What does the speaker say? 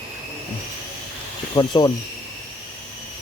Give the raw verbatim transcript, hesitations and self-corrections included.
ชุดคอนโซล